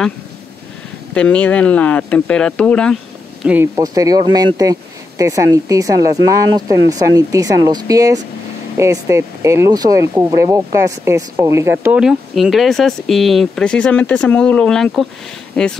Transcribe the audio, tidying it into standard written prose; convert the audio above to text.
Te miden la temperatura y posteriormente te sanitizan las manos, te sanitizan los pies. El uso del cubrebocas es obligatorio. Ingresas y precisamente ese módulo blanco es